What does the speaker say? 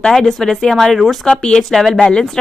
है, जिस वजह से हमारे रूट्स का pH level balance.